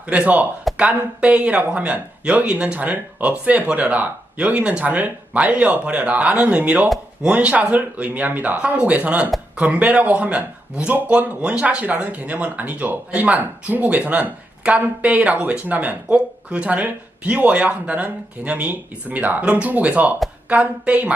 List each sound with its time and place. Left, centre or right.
0.1 s speech: centre